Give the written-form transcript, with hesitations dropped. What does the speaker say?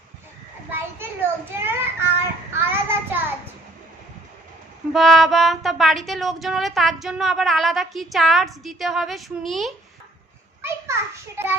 বাড়িতে লোকজনের আর আলাদা চার্জ। বাবা, তা বাড়িতে লোকজন হলে তার জন্য আবার আলাদা কি চার্জ দিতে হবে শুনি? ওই 500 টাকা।